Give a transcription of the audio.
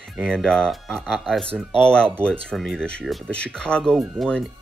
And it's an all-out blitz for me this year. But the Chicago 1.